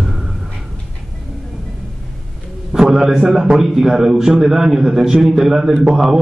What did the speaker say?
Fortalecer las políticas de reducción de daños, de atención integral del posaborto.